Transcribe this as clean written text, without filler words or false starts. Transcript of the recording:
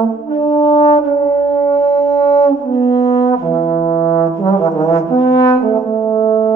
(no speech)